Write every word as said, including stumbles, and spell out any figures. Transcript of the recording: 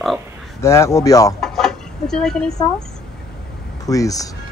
That will be all. Would you like any sauce? Please.